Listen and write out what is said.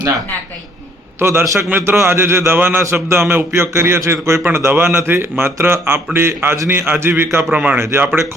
ના. ના, કઈ જ નહીં. તો દર્શક મિત્રો, આજે જે દવાના શબ્દ અમે ઉપયોગ કરીએ છીએ, કોઈ પણ દવા નથી, માત્ર આપણી આજની આજીવિકા પ્રમાણે જે આપણે.